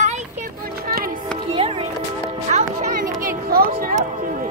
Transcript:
I kept on trying to scare it. I was trying to get closer up to it.